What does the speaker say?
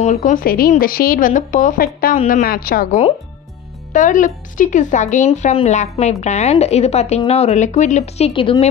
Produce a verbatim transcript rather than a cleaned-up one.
உங்களுக்கும் சரி, இந்த ஷேட் வந்து பர்ஃபெக்டாக வந்து மேட்ச் ஆகும். Third lipstick is again from Lakme brand. இது பார்த்தீங்கன்னா ஒரு லிக்விட் லிப்ஸ்டிக். இதுவுமே.